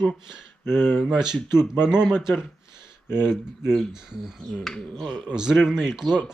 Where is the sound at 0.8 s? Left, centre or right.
Left.